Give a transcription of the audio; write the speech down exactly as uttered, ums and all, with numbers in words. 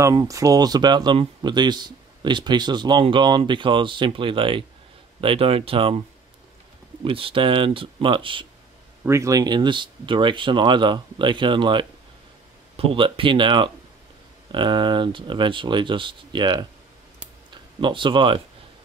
Some flaws about them with these these pieces long gone, because simply they they don't um, withstand much wriggling in this direction either. They can like pull that pin out and eventually just, yeah, not survive.